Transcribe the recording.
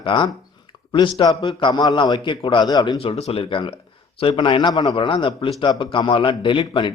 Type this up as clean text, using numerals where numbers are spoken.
புல் stop கமாலாம் வைக்கக்கூடாது அப்படின்னு சொல்லிட்டு சொல்லியிருக்காங்க. ஸோ இப்போ நான் என்ன பண்ண போகிறேன்னா, அந்த புல் ஸ்டாப்பு கமாலாம் டெலிட் பண்ணிவிட்டு.